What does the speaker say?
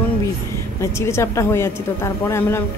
ভিড়, মানে চিড়ে চাপটা হয়ে যাচ্ছে। তো তারপরে আমি বললাম।